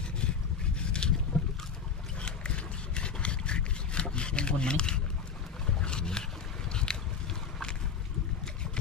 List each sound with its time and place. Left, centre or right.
0.7 s boat: left
2.2 s a sound: left
5.8 s wild animals: left
6.7 s boat: left